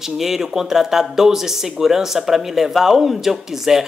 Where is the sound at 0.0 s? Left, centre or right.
Centre.